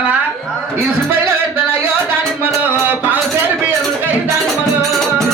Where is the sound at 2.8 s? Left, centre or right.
Right.